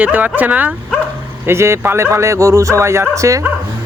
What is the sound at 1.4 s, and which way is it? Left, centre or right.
A man's voice, right.